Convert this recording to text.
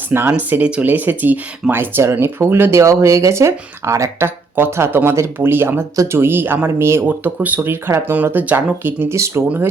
স্নান সেরে চলে এসেছি, মায়ের চরণে ফুলও দেওয়া হয়ে গেছে। আর একটা কথা তোমাদের বলি, আমার তো জয়ী, আমার মেয়ে, ওর তো খুব শরীর খারাপ, তোমরা তো জানো কিডনিতে স্টোন হয়ে।